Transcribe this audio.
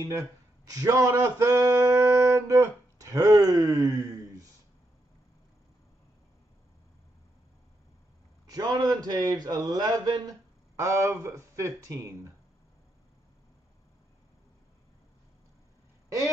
Jonathan Toews. Jonathan Toews, 11 of 15.